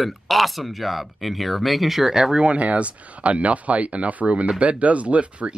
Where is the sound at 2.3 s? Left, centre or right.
Right.